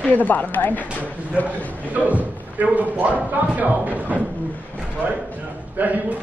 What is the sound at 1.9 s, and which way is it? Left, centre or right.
Speech, right.